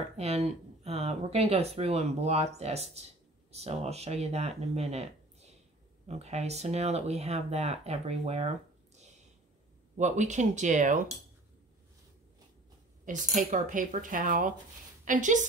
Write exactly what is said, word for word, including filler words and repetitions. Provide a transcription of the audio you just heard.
And uh, we're gonna go through and blot this, so I'll show you that in a minute. Okay, so now that we have that everywhere, what we can do is take our paper towel and just